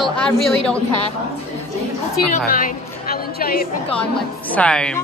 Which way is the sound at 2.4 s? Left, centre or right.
Left.